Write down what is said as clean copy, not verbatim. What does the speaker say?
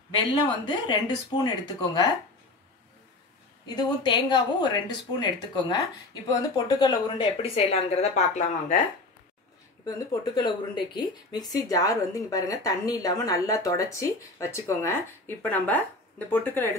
வெல்லம் வந்து 2 ஸ்பூன் எடுத்துக்கோங்க. இதுவும் தேங்காவும் ஒரு 2 ஸ்பூன் எடுத்துக்கோங்க. இப்போ வந்து பொட்டுக்கடலை உருண்டை எப்படி செய்யலாங்கிறத பார்க்கலாம் வாங்க. இப்போ வந்து பொட்டுக்கடலை உருண்டைக்கு மிக்சி ஜார் வந்து இங்கே பாருங்கள், தண்ணி இல்லாமல் நல்லா தொடச்சி வச்சுக்கோங்க. இப்போ நம்ம இந்த பொட்டுக்கடலை